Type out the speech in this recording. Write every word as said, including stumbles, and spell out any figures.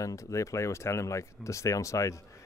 And their player was telling him like to stay on side.